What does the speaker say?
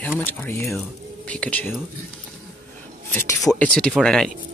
How much are you, Pikachu? 54. It's $54.99.